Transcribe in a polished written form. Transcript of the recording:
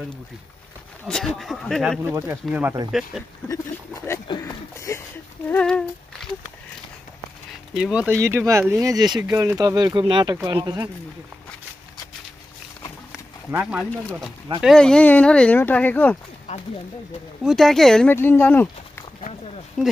यो म त युट्युबमा हालिदिने, जेसुकै गर्ने तपाईँहरू खुब नाटक गर्नुहुन्छ। नाकमा हालिदिनु। ए यहीँ होइन र हेलमेट राखेको, ऊ त्यहाँ के हेलमेट लिन जानु।